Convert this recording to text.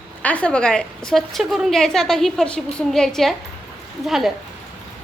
असं बघा, स्वच्छ करून घ्यायचं. आता ही फरशी पुसून घ्यायची आहे. झालं.